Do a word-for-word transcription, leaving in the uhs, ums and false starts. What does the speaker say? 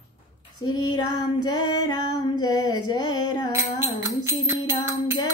Shri Ram Jai Ram Jai Jai Ram, Shri Ram Jai.